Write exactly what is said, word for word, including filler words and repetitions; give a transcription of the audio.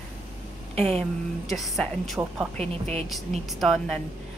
Um, just sit and chop up any veg that needs done and.